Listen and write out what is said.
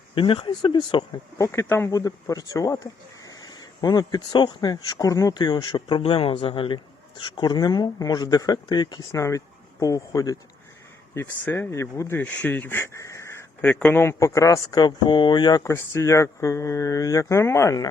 І нехай собі сохне. Поки там буде працювати, воно підсохне, шкурнути його, що проблема взагалі. Шкурнемо, може, дефекти якісь навіть поуходять. І все, і буде ще й економ покраска по якості як нормальна.